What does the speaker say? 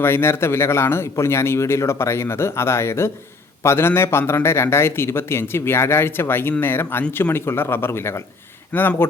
വൈകുന്നേരത്തെ വിലകളാണ് ഇപ്പോൾ ഞാൻ ഈ വീഡിയോയിലൂടെ പറയുന്നത്. അതായത് 11/12/2025 വ്യാഴാഴ്ച വൈകുന്നേരം 5 മണിക്കുള്ള റബ്ബർ വിലകൾ. എന്നാൽ നമുക്ക്.